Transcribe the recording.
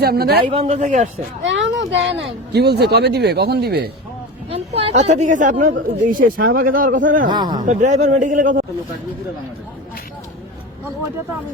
আপনাদের? গাইবান্ধা থেকে আসছে। এখনো দেয় নাই। কি বলছে, কবে দিবে, কখন দিবে? আচ্ছা ঠিক আছে, আপনার শাহবাগে যাওয়ার কথা না, তো ড্রাইভার মেডিকেলের কথা। ওইটা তো আমি।